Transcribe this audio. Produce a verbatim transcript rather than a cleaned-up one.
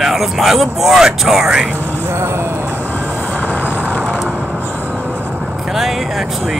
Out of my laboratory! Can I actually...